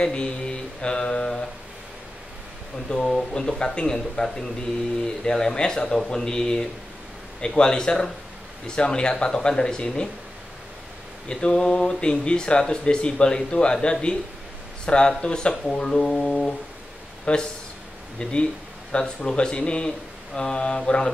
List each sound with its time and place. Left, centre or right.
0.0 s speech: centre
2.9 s speech: centre
11.2 s speech: centre